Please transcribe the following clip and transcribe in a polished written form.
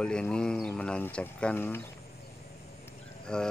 Ini menancapkan.